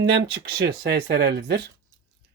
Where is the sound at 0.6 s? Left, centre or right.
Right.